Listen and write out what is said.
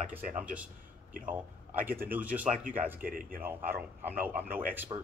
Like I said, I'm just, you know, I get the news just like you guys get it. You know, I'm no expert.